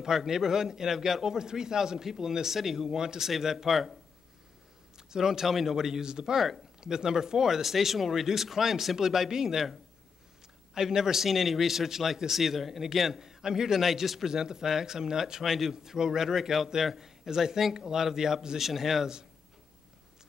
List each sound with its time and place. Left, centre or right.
0.0 s speech: centre
0.5 s speech: centre
4.9 s speech: centre
6.3 s speech: centre
6.8 s speech: right
10.7 s speech: centre
13.2 s speech: centre
14.2 s speech: centre
15.4 s speech: centre
15.7 s speech: centre
16.3 s a man's voice: centre